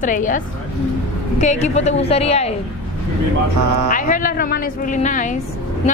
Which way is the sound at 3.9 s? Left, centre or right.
Centre.